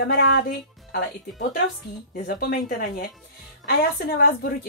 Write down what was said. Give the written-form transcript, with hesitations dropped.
Kamarády, ale i ty potterovský, nezapomeňte na ně. A já se na vás budu těšit.